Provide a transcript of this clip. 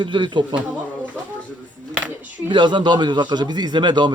750 toplam. Birazdan devam ediyoruz arkadaşlar. Bizi izlemeye devam.